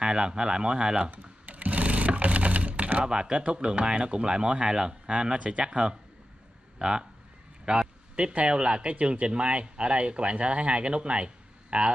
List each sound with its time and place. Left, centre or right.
0.0 s speech: centre
1.1 s sewing machine: right
5.1 s speech: right
8.2 s speech: right